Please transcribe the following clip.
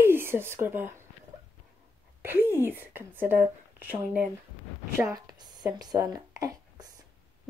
Hey subscriber, please consider joining Jack Simpson X.